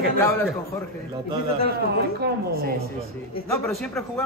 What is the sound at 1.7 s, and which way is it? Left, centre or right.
A man's voice, right.